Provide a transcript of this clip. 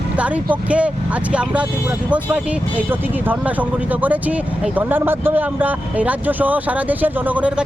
তারই পক্ষে আজকে আমরা ত্রিপুরা পিপলস পার্টি এই প্রতীকী ধর্ণা সংগঠিত করেছি। এই ধর্নার মাধ্যমে আমরা এই রাজ্য সহ সারা দেশের জনগণের কাছে।